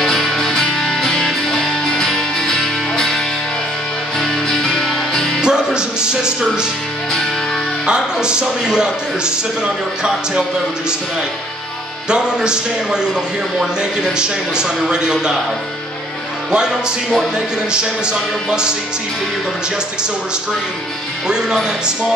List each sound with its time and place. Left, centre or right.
0.0 s music: centre
4.2 s music: centre
5.4 s speech: centre
7.8 s speech: centre
12.1 s speech: centre
16.5 s speech: centre